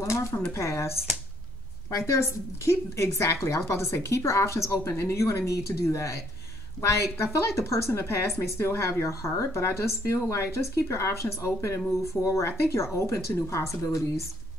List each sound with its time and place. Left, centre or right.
0.0 s speech: left